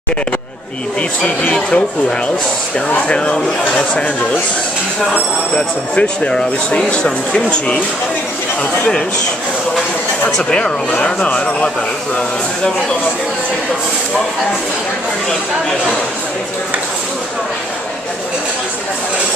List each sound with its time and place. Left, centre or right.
1.5 s speech: centre
5.5 s speech: centre
10.3 s speech: centre